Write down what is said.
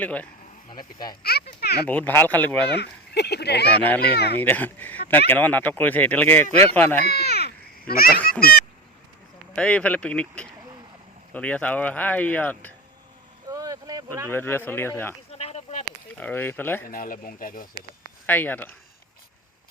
কয়। মানে পিতাই। মানে বহুত ভাল খালি বুঢ়াজন, বহুত ধেমালি হাঁহি। তেওঁ কেনেকুৱা নাটক কৰিছে, এতিয়ালৈকে একোৱে খোৱা নাই নাটক। এইফালে পিকনিক চলি আছে আৰু হাই ইয়াত দূৰে দূৰে চলি আছে আৰু এইফালে তেনেহ'লে বংকাইটো আছে তাত। হাই ইয়াত।